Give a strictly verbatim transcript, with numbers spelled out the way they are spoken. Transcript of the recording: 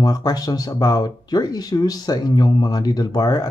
Mga questions about your issues sa inyong mga needle bar.